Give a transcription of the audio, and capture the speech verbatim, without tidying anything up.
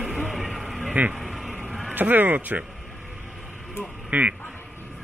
응. 찹쌀도너츠. 응.